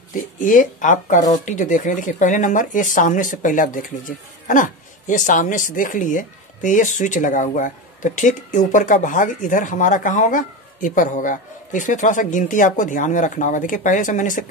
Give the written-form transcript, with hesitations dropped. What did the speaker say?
तो ये आपका रोटी जो देख रहे हैं, देखिए पहले नंबर ये सामने से पहले आप देख लीजिए, है ना, ये सामने से देख लिए तो ये स्विच लगा हुआ है, तो ठीक ऊपर का भाग इधर हमारा कहाँ होगा, ऊपर होगा। तो इसमें थोड़ा सा गिनती आपको ध्यान में रखना होगा। देखिए पहले से मैंने इसे